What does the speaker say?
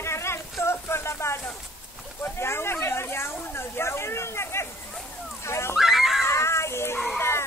Agarrar todos con la mano. De a uno, de a uno, de a uno. Ahí está.